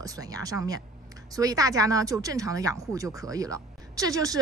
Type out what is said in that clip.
笋芽上面，所以大家呢就正常的养护就可以了。这就是。